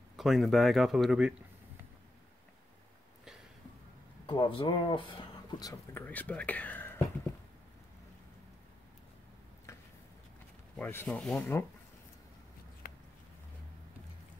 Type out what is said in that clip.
Clean the bag up a little bit. Gloves off, put some of the grease back. Waste not, want not.